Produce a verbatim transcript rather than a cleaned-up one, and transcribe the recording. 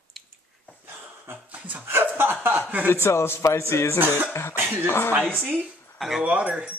It's all spicy, isn't it? Is it spicy? No water.